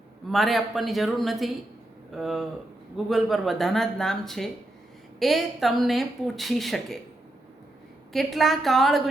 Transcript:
મારે આપવાની જરૂર નથી, ગૂગલ પર બધાના જ નામ છે, એ તમને પૂછી શકે. કેટલા કાળ.